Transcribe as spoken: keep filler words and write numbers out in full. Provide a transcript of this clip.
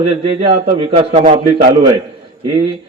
जे जे आता विकास कामं आपली चालू आहेत ही.